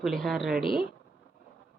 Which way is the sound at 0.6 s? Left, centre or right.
Left.